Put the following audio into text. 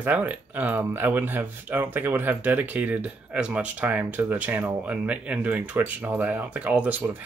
Without it. I don't think I would have dedicated as much time to the channel and doing Twitch and all that. I don't think all this would have